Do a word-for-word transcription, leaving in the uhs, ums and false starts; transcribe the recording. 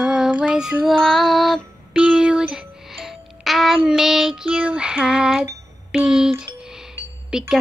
Always love you and make you happy. Because.